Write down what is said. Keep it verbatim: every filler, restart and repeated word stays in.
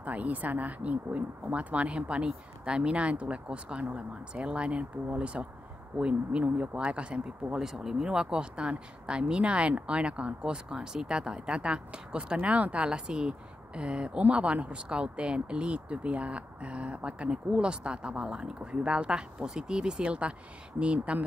Tai isänä niin kuin omat vanhempani, tai minä en tule koskaan olemaan sellainen puoliso kuin minun joku aikaisempi puoliso oli minua kohtaan, tai minä en ainakaan koskaan sitä tai tätä, koska nämä on tällaisia ö, omavanhurskauteen liittyviä, ö, vaikka ne kuulostaa tavallaan niin kuin hyvältä, positiivisilta, niin.